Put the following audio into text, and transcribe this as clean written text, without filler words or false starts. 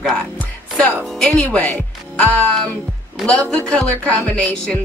Forgot. So anyway, love the color combination.